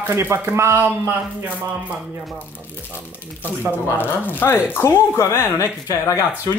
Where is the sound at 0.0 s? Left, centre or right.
Right.